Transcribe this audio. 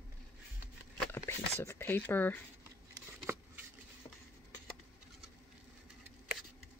A piece of paper.